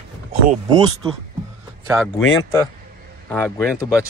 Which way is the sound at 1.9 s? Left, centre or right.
Centre.